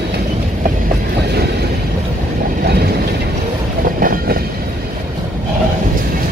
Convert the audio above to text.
(no speech)